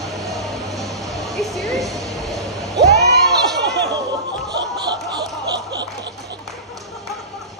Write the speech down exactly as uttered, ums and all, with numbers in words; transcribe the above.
Are you serious?